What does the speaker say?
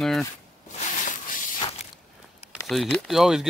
There. So you always get